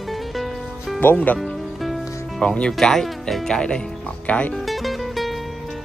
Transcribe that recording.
4 đực. Còn nhiêu cái? Đây cái đây, một cái.